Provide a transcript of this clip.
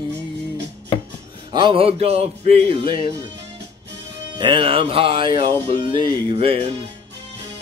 I'm hooked on feeling, and I'm high on believing.